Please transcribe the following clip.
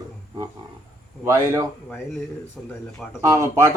ആ ആ വയലോ? വയൽ സ്വന്തമല്ല, പാട്ട. ആ, പാട്ട.